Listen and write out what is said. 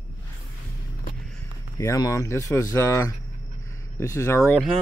Yeah, Mom, this is our old house.